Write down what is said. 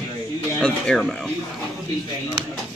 of Airmo.